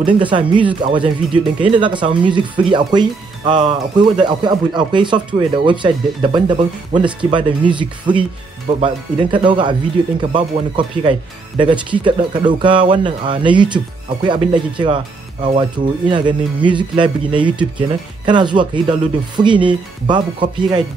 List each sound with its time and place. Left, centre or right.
0.0 s speech: centre
16.1 s speech: centre